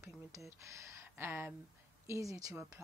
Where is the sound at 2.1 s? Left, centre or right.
Right.